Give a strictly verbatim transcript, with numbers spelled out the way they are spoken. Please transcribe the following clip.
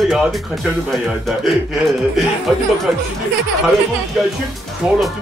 Yani kaçarım herhalde. Hadi bakalım şimdi Karagöz gelsin, sonrasında.